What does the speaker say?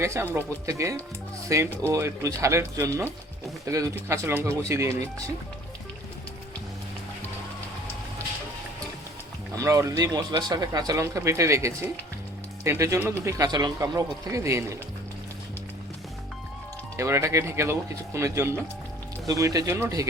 গেছে। আমরা ওপর থেকে সেন্ট ও একটু ঝালের জন্য ওপর থেকে দুটি কাঁচা লঙ্কা কুচি দিয়ে নিচ্ছি। আমরা অলরেডি মশলার সাথে কাঁচা লঙ্কা বেটে রেখেছি, সেন্টের জন্য দুটি কাঁচা লঙ্কা আমরা ওপর থেকে দিয়ে নিলাম। এবার এটাকে ঢেকে দেবো কিছুক্ষণের জন্য, 2 মিনিটের জন্য ঢেকে।